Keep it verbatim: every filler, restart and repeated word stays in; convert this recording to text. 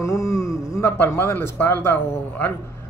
Un, una palmada en la espalda o algo.